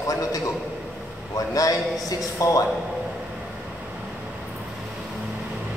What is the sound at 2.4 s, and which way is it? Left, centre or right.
Speech, left.